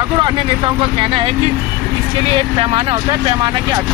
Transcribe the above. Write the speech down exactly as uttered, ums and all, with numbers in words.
और अन्य नेताओं का कहना है कि इसके लिए एक पैमाना होता है, पैमाना के।